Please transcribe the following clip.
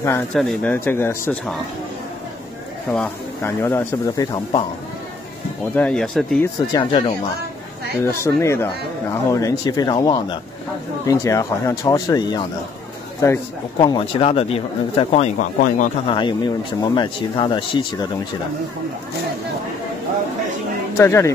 看这里面这个市场，是吧？感觉到是不是非常棒？我这也是第一次见这种嘛，就是室内的，然后人气非常旺的，并且好像超市一样的。再逛逛其他的地方，再逛一逛，逛一逛，看看还有没有什么卖其他的稀奇的东西的。在这里。